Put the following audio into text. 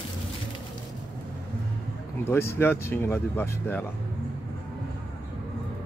Com dois filhotinhos lá debaixo dela.